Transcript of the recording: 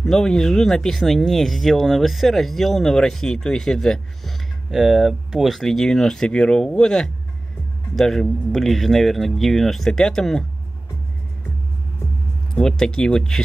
Но внизу написано: не сделано в СССР, а сделано в России. То есть это после 91 года, даже ближе, наверное, к 95-му. Вот такие вот часы.